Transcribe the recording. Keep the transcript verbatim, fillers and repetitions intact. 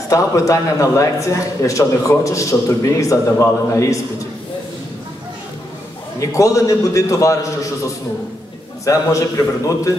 Став питання на лекціях, якщо не хочеш, щоб тобі їх задавали на іспиті. Ніколи не буди товариша, що заснув. Це може привернути.